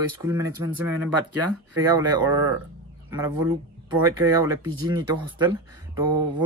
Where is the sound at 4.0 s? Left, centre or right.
Centre.